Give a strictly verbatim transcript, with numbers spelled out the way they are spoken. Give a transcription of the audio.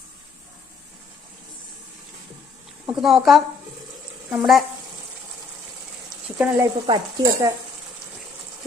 നമുക്ക് നോക്കാം, നമ്മുടെ ചിക്കനെല്ലാം ഇപ്പോൾ പറ്റിയൊക്കെ.